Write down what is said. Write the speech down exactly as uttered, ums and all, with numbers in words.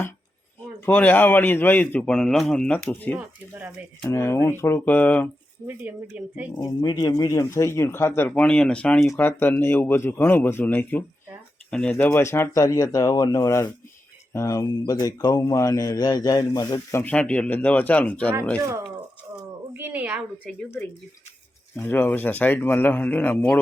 થોડે આ વાડીએ જ વાવ્યું હતું, પણ લહણ નહોતું થયું. ન થયું બરાબર. અને હું થોડુંક મીડિયમ મીડિયમ થઈ ગયું. મીડિયમ મીડિયમ થઈ ગયું ને ખાતર પાણી અને સાણિયું ખાતર ને એવું બધું ઘણું બધું નાખ્યું. હા. અને દવા છાંટતા રહ્યા હતા અવારનવાર આ બધે ઘઉંમાં અને જાહેરમાં રજકામ છાંટી એટલે દવા ચાલુ ને ચાલુ આ જો રાખી. અ, ઉગીને આવડું થઈ ગયું, ઉગરી ગયું. જો હવે સાઈડમાં લહણ રહ્યું ને મોડું.